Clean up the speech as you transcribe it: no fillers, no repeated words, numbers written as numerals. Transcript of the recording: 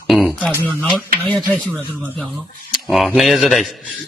อืม အဲ့ပြီးတော့နောက်ရက်ထက်ရှို့တာသူတို့မပြောင်းလို့ အော်နှစ်ရက်စတိုက်။